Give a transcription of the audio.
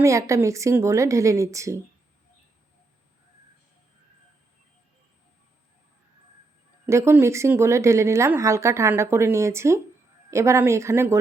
আমি একটা মিক্সিং বলে ঢেলে নিচ্ছি। দেখুন, মিক্সিং বলে ঢেলে নিলাম, হালকা ঠান্ডা করে নিয়েছি। এবার আমি এখানে।